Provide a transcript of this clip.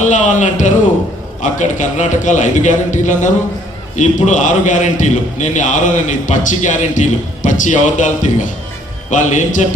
మళ్ళా వాళ్ళు అంటారు అక్కడ కర్ణాటకలో 5 గ్యారంటీలు అన్నారు, ఇప్పుడు 6 గ్యారంటీలు. నేను 6 అని పచ్చి గ్యారంటీలు, పచ్చి అబద్ధాలు తిరిగా. వాళ్ళు ఏం చెప్పారు?